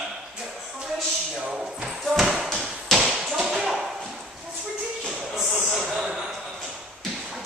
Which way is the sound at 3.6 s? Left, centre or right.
Centre.